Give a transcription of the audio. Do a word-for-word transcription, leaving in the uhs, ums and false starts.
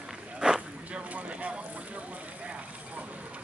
Whichever one they have, whichever one they have.